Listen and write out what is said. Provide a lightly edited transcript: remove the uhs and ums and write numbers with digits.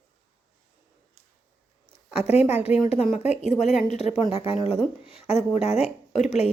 അത്രയും പാൽട്രി കൊണ്ട് നമുക്ക് ഇതുപോലെ 2 ട്രിപ്പ് ഉണ്ടാക്കാനുള്ളതും അതുകൂടാതെ ഒരു പ്ലേറ്റ്.